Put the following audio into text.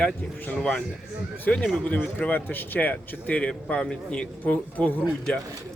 Вшанування. Сьогодні ми будемо відкривати ще чотири пам'ятні погруддя.